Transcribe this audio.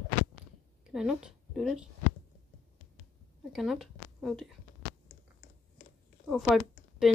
Can I not do this? I cannot. Oh dear. Oh, I've been.